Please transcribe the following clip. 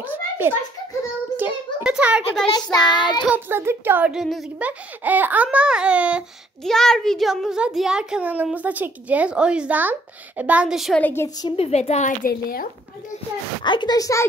Bir. Başka kanalımızda yapalım. Evet arkadaşlar, topladık gördüğünüz gibi. Ama diğer videomuza, diğer kanalımızda çekeceğiz. O yüzden ben de şöyle geçeyim, bir veda edelim. Arkadaşlar.